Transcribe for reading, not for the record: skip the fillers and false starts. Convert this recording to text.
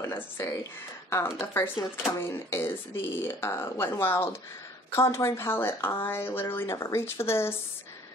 Necessary. The first thing that's coming is the Wet n Wild contouring palette. I literally never reach for this.